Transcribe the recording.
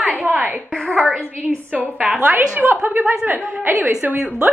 Pie. Her heart is beating so fast. Why does she want pumpkin pie so bad? Anyway, so we looked.